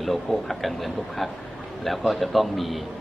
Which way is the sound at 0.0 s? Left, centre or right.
Centre.